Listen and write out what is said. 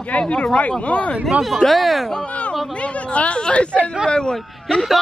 Gave you the right one, nigga. Damn. I said the right one. He thought.